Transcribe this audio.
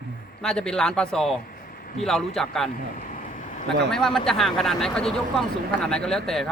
น่าจะเป็นร้านปลาซอที่เรารู้จักกัน นะครับไม่ว่ามันจะห่างขนาดไหนเขาจะยกกล้องสูงขนาดไหนก็แล้วแต่ครับ